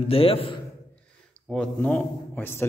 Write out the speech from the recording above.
МДФ. Вот, но ой,